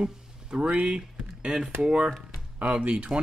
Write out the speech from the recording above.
3, and 4 of the